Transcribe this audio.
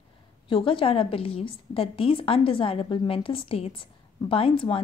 Yogachara believes that these undesirable mental states binds one